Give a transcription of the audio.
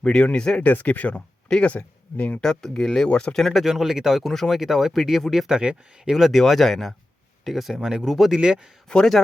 ভিডিওর নিচে ডেসক্রিপশনও, ঠিক আছে? লিঙ্কটা গেলে হোয়াটসঅ্যাপ চ্যানেলটা জয়েন করলে কিতা হয়, কোনো সময় কিতা হয়, পিডিএফ উডিএফ থাকে, এগুলো দেওয়া যায় না, ঠিক আছে? মানে গ্রুপও দিলে পরে যারা।